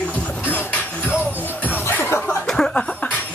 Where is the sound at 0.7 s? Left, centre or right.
Left.